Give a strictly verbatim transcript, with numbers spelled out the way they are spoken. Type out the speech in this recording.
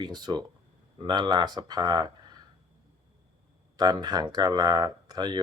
วิงสุ นราสภา ตัณหังกราทโย